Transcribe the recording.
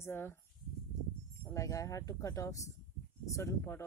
Like I had to cut off certain part.